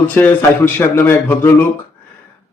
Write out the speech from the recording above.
বলছে সাইফুল সাহেব নামে এক ভদ্রলোক।